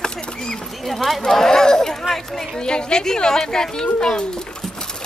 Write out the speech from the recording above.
Jeg har ikke sådan en. Jeg kan slet ikke finde ud af, hvem der er dine børn.